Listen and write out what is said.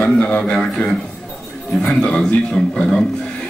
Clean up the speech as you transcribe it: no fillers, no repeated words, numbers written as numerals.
Wandererwerke, die Wanderersiedlung, pardon.